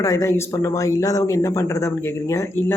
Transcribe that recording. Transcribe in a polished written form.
கடாய் தான் யூஸ் பண்ணணுமா, இல்லாதவங்க என்ன பண்ணுறது அப்படின்னு கேட்குறீங்க.